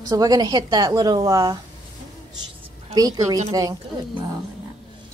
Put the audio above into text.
So we're going to hit that little bakery thing. Well, yeah.